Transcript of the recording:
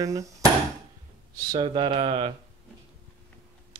So that